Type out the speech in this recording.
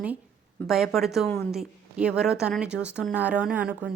భయపడుతూ ఉంది. ఎవరో తనని చూస్తున్నారు అని అనుకుంది.